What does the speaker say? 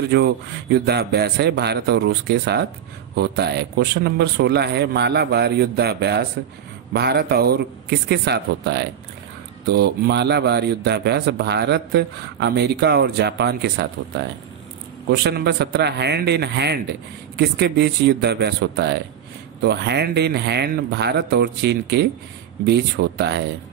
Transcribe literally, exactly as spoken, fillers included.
जो युद्धाभ्यास है भारत और रूस के साथ होता है। क्वेश्चन नंबर सोलह है, मालाबार युद्धाभ्यास भारत और किसके साथ होता है? तो मालाबार युद्धाभ्यास भारत, अमेरिका और जापान के साथ होता है। क्वेश्चन नंबर सत्रह, hand in hand किसके बीच युद्धाभ्यास होता है? तो hand in hand Bharat और चीन के बीच होता है।